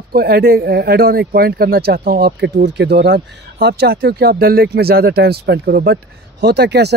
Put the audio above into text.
आपको add on एक point करना चाहता हूँ। आपके टूर के दौरान आप चाहते हो कि आप डल लेक में ज़्यादा टाइम स्पेंड करो, बट होता कैसा?